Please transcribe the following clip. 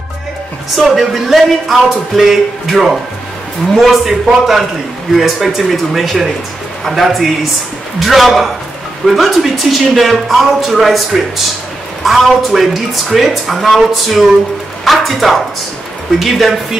So they'll be learning how to play drum. Most importantly, you're expecting me to mention it, and that is drama. We're going to be teaching them how to write scripts, how to edit scripts, and how to act it out. We give them feedback.